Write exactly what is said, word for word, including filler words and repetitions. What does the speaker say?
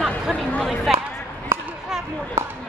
Not coming really fast, so you have more time.